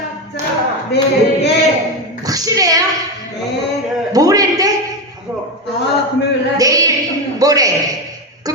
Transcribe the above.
네 개. 확실해요? 네. 모레인데? 아, 금요일 날. 내일 모레.